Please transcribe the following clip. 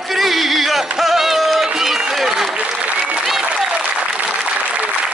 Queria adormecer.